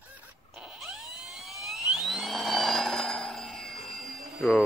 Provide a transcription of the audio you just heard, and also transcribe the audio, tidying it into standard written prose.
Go.